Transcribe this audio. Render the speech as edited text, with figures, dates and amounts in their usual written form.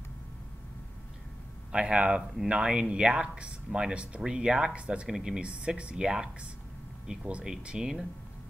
I have 9 yaks minus 3 yaks. That's going to give me 6 yaks equals 18.